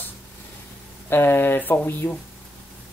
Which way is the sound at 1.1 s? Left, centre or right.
Left.